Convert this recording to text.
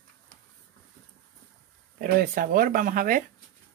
Pero de sabor, vamos a ver.